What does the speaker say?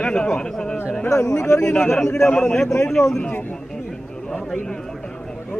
Madam, இன்னைக்கு வரைக்கும் எங்களுக்கு கரண்ட் கிடையாது மேடம். நேற்று நைட்டு தான் வந்துருச்சு.